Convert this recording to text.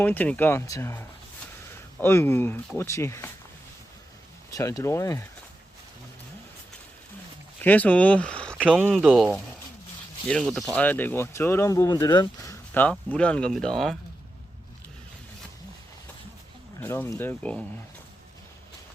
포인트니까. 자, 어이구, 꽃이 잘 들어오네. 계속 경도 이런 것도 봐야 되고 저런 부분들은 다 무리하는 겁니다. 이러면 되고.